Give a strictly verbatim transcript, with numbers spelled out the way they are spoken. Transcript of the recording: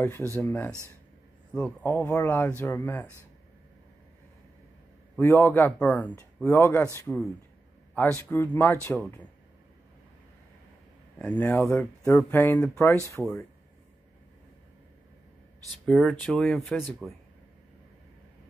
Life is a mess. Look, all of our lives are a mess. We all got burned. We all got screwed. I screwed my children. And now they're, they're paying the price for it. Spiritually and physically.